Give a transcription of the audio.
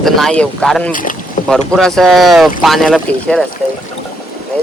तर नाही येऊ, कारण भरपूर असं पाण्याला प्रेशर असतंय.